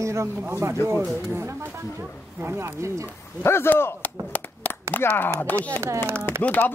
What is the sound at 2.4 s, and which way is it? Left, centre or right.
Speech, right.